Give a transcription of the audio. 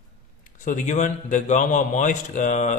So the given the gamma moist.